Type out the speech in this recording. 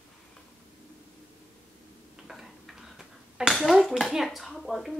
Okay. I feel like we can't talk while doing